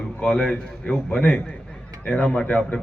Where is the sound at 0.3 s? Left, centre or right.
Centre.